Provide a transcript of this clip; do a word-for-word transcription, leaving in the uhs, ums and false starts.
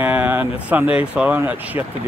And it's Sunday, so I don't got shit to do.